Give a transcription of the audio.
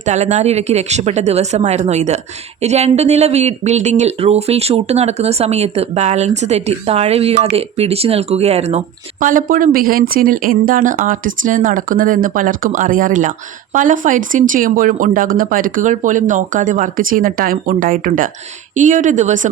തലനാരിഴയ്ക്ക് രക്ഷപ്പെട്ട ദിവസമായിരുന്നു ഇത്. 2 നില ബിൽഡിങ്ങിൽ റൂഫിൽ ഷൂട്ട് നടക്കുന്ന സമയത്ത് ബാലൻസ് തെറ്റി താഴെ വീഴാതെ പിടിച്ചു നിൽക്കുകയായിരുന്നു. പലപ്പോഴും ബിഹൈൻഡ് സീനിൽ എന്താണ് ആർട്ടിസ്റ്റിന് നടക്കുന്നതെന്ന് പലർക്കും അറിയാറില്ല. പല ഫൈറ്റ് സീൻ ചെയ്യുമ്പോഴും ഉണ്ടാകുന്ന പരുക്കുകൾ പോലും നോക്കാതെ വർക്ക് ചെയ്യുന്ന ടൈം ഉണ്ടായിട്ടുണ്ട്. ഈ ഒരു ദിവസം.